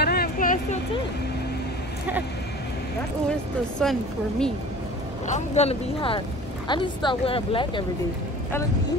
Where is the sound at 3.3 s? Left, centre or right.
Centre.